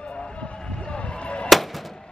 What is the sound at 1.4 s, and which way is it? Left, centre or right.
Music, centre.